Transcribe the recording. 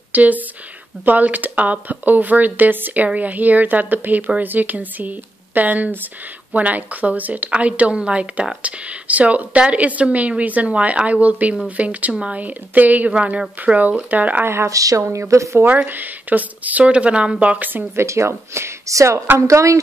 This bulked up over this area here that the paper, as you can see, bends when I close it. I don't like that. So that is the main reason why I will be moving to my Dayrunner Pro that I have shown you before. It was sort of an unboxing video. So I'm going